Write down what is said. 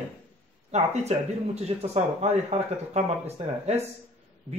أعطي تعبير متجه التسارع A لحركة القمر الاصطناعي S.